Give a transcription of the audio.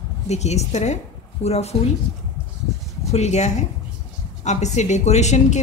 देखिए इस तरह पूरा फूल खुल गया है। आप इसे डेकोरेशन के